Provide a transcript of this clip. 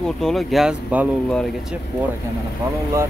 O'rtoqlar, gaz ballonlarigacha bor ekan, mana ballonlar.